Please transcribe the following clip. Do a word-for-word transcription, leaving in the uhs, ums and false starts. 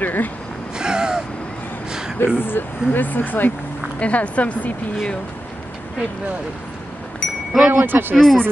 This is, this looks like it has some C P U capability. I don't want to touch this. This